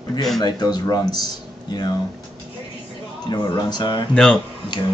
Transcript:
I'm getting like those runts, you know. You know what runts are? No. Okay.